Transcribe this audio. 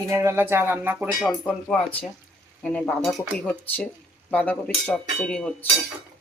দিনের বেলা যা রান্না করেছে অল্প অল্প আছে। এখানে বাঁধাকপি হচ্ছে, বাঁধাকপির চচ্চড়ি হচ্ছে।